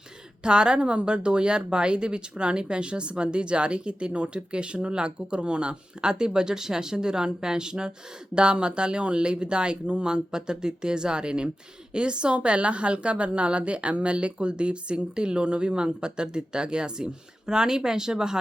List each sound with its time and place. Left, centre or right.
0.4 s speech: right